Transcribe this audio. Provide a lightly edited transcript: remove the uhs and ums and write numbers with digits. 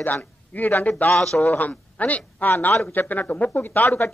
అని. వీడండి దాసోహం అని ఆ నాలుగు చెప్పినట్టు ముక్కుకి తాడు కట్టి.